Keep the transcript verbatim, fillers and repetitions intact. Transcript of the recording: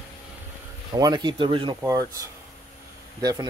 I want to keep the original parts, definitely.